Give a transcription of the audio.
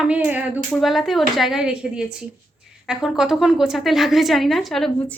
আমি দুপুরবেলাতে ওর জায়গায় রেখে দিয়েছি। এখন কতক্ষণ গোছাতে লাগবে জানি না, চলো গুছিয়ে।